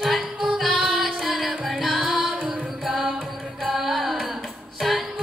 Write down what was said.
Shanmuga Saravana Muruga Muruga.